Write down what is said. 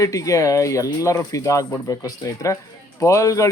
ಕ್ವಾಲಿಟಿಗೆ ಎಲ್ಲರೂ ಫಿದಾ ಆಗ್ಬಿಡ್ಬೇಕು ಸ್ನೇಹಿತರೆ. ಪರ್ಲ್ಗಳು.